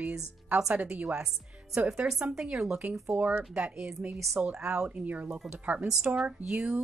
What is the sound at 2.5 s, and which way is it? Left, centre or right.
Speech, centre.